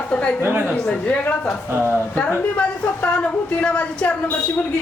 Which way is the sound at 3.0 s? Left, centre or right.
Left.